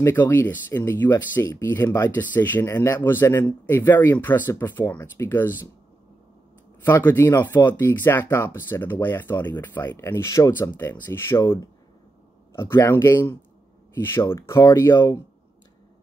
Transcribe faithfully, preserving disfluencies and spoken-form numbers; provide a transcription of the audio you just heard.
Michailidis in the U F C, beat him by decision, and that was an, a very impressive performance because Fakhretdinov fought the exact opposite of the way I thought he would fight, and he showed some things. He showed a ground game. He showed cardio.